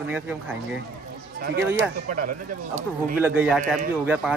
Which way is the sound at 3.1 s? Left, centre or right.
Centre.